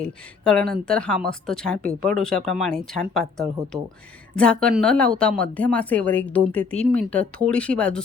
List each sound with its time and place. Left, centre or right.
0.0 s a woman's voice: centre